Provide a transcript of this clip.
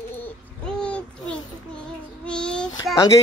Ang